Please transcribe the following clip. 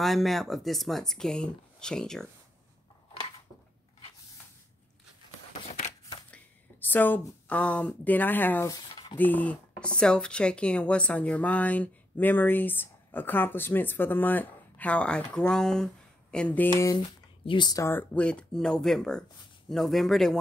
Mind map of this month's game changer. So then I have the self check-in, what's on your mind, memories, accomplishments for the month, how I've grown, and then you start with November. November, they want